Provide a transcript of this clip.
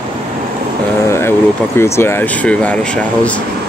Európa kulturális fővárosához.